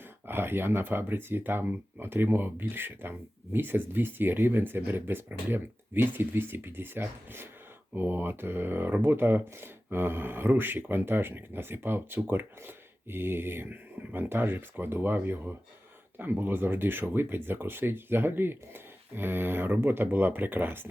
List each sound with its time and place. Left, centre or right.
0.0 s speech: right